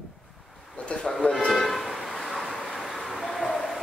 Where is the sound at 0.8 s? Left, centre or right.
Left.